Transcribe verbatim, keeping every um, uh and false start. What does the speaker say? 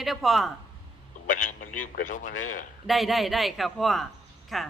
เด้อพ่อ บัดหามันลืมก็โทรมาเด้อ ได้ได้ได้ค่ะพ่อค่ะ